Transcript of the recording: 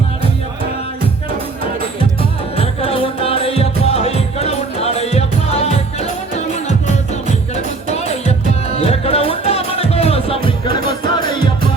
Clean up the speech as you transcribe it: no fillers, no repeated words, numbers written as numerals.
ఎక్కడ ఉన్నాడయ్యప్ప? ఇక్కడ ఉన్నాడయ్యప్ప. ఎక్కడ ఉన్నా మన కోసం ఇక్కడికొస్తాడయ్యప్ప. ఎక్కడ ఉన్నా మన కోసం ఇక్కడికొస్తాడయ్యప్ప.